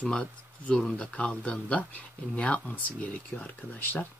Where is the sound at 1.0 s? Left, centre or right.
Centre.